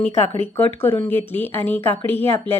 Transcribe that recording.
मी काकडी कट करून घेतली आणि काकडी ही आपल्याला.